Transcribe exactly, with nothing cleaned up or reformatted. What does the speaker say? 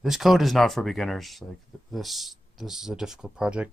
This code is not for beginners. Like this, this is a difficult project.